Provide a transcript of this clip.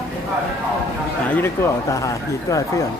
呢啲高樓大廈亦都係非常。